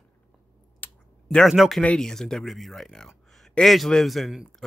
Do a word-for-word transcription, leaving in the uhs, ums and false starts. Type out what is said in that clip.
There's no Canadians in W W E right now. Edge lives in